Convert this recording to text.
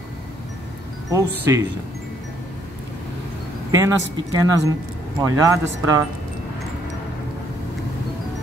Ou seja, penas pequenas molhadas para.